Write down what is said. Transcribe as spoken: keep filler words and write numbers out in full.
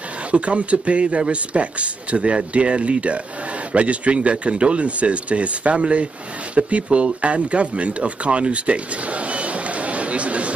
Who come to pay their respects to their dear leader, registering their condolences to his family, the people and government of Kano State.